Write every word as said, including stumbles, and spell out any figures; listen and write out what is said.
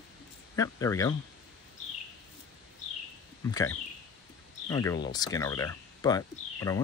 Yep, there we go. Okay. I'll give a little skin over there. But what I want